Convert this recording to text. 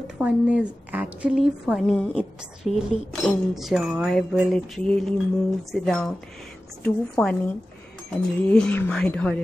One is actually funny. It's really enjoyable. It really moves around. It's too funny, and really my daughter.